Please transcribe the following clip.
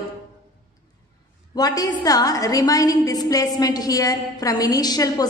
What is the remaining displacement here from initial position?